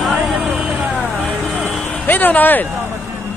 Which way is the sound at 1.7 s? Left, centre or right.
Left.